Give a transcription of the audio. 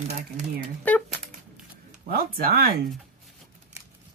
Back in here. Boop. Well done.